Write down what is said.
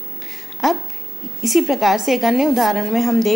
अब इसी प्रकार से एक अन्य उदाहरण में हम देख।